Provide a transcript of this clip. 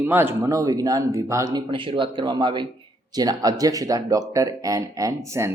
માં જ મનોવિજ્ઞાન વિભાગની પણ શરૂઆત કરવામાં આવી, જેના અધ્યક્ષતા doctor N N Sen.